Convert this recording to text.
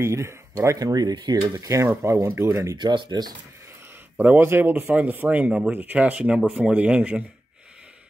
But I can read it here. The camera probably won't do it any justice. But I was able to find the frame number, the chassis number from where the engine.